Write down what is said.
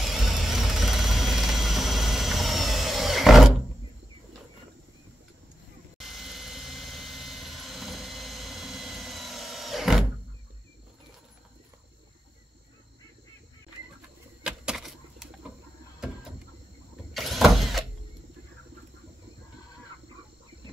(no speech)